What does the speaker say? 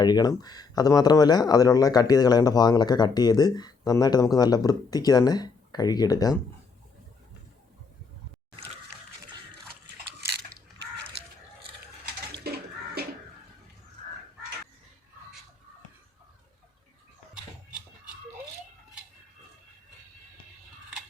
കഴുകണം. അതുമാത്രമല്ല അതിലുള്ള കട്ട് ചെയ്ത് കളയേണ്ട ഭാഗങ്ങളൊക്കെ കട്ട് ചെയ്ത് നന്നായിട്ട് നമുക്ക് നല്ല വൃത്തിക്ക് തന്നെ കഴുകിയെടുക്കാം.